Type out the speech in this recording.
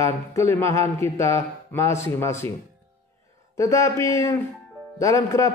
Kelemahan kita masing-masing. Tetapi dalam